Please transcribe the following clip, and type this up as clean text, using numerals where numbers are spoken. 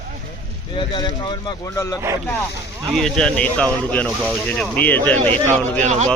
2051માં ગોંડલ લખેલી. 2051 રૂપિયાનો ભાવ છે. 2051 રૂપિયાનો ભાવ.